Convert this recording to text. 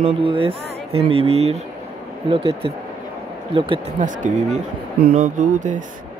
No dudes en vivir lo que tengas que vivir. No dudes.